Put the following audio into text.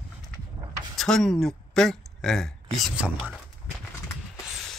1623만원.